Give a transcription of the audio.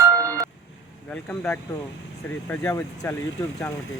Welcome back to Shri Praja Vaidyasala YouTube ఛానల్కి.